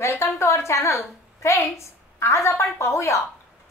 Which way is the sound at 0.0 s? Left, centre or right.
Left.